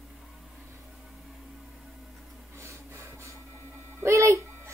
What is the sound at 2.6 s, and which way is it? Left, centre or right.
Rub, right.